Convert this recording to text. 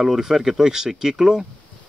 Καλοριφέρ και το έχεις σε κύκλο.